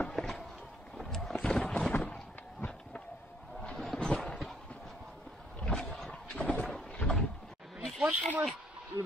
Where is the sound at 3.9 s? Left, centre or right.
Centre.